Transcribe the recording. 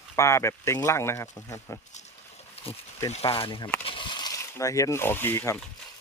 ปลาแบบเต็งลั่งนะครับ เป็นปลานี่ครับ ได้เห็นออกดีครับ